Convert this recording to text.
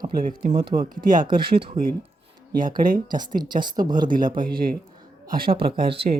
आपलं व्यक्तिमत्व किती आकर्षित होईल याकडे जास्तीत जास्त भर दिला पाहिजे. अशा प्रकारचे.